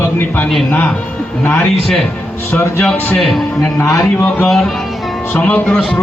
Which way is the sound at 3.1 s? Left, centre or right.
Centre.